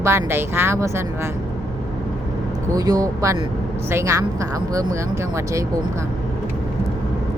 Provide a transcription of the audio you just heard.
บ้านใดคะว่าซั่นว่า ครูอยู่บ้านไสงามค่ะอำเภอเมืองจังหวัดชัยภูมิค่ะ